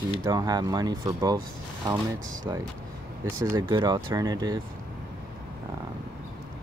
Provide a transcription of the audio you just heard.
You don't have money for both helmets, like, this is a good alternative.